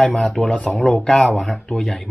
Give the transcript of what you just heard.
มาตัวละ2.9 โลอะฮะตัวใหญ่